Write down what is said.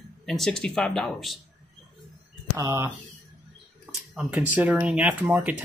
and $65. I'm considering aftermarket